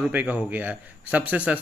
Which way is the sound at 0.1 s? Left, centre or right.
Right.